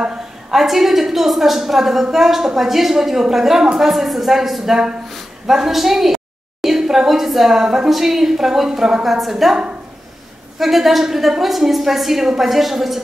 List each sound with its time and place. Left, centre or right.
0.5 s a woman's voice: centre